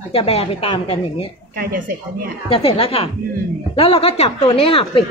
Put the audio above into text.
จะแบไปตามกันอย่างนี้ ใกล้จะเสร็จแล้วเนี่ย จะเสร็จแล้วค่ะ แล้วเราก็จับตัวนี้ค่ะปิด